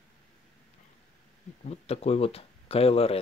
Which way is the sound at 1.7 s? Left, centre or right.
Left.